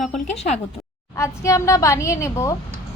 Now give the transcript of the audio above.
সকলকে স্বাগত। আজকে আমরা বানিয়ে নেব।